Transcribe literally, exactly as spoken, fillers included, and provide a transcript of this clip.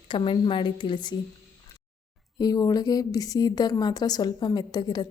Comment ಮಾಡಿ ತಿಳಿಸಿ. ಈ ಹೋಳಿಗೆ ಬಿಸಿ ಇದ್ದಾಗ ಮಾತ್ರ ಸ್ವಲ್ಪ ಮೆತ್ತಗಿರುತ್ತೆ.